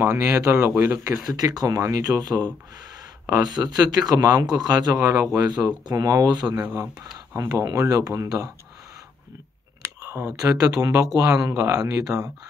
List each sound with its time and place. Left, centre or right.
0.0 s speech: right
1.3 s speech: right
6.7 s speech: right
9.8 s a sound: right
10.5 s speech: right